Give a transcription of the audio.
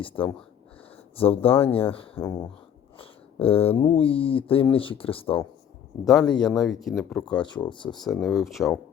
Там завдання. О. Ну і таємничий кристал. Далі я навіть і не прокачував це все, не вивчав.